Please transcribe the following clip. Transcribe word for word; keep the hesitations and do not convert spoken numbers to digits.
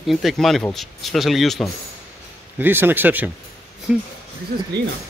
Intake manifolds, especially Houston. This is an exception. This is cleaner.